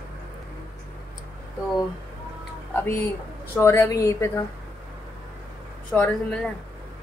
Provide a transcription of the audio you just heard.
तो अभी शौर्य भी यहीं पे था, शौर्य से मिलना है।